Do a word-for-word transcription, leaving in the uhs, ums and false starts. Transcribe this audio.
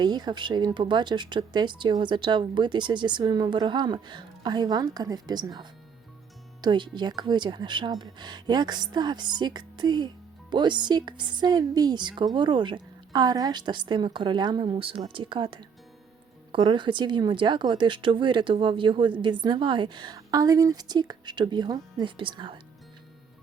Приїхавши, він побачив, що тесть його зачав битися зі своїми ворогами, а Іванка не впізнав. Той, як витягне шаблю, як став сікти, посік все військо вороже, а решта з тими королями мусила втікати. Король хотів йому дякувати, що вирятував його від зневаги, але він втік, щоб його не впізнали.